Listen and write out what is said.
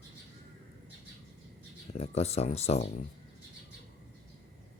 แล้วก็ 22